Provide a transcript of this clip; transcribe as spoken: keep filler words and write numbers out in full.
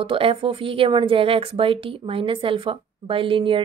तो F of ये क्या बन जाएगा? X by t minus alpha by linear।